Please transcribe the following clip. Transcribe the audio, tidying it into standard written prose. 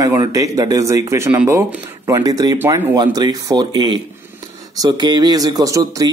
I'm going to take, that is the equation number 23.134a. So Kv is equals to 3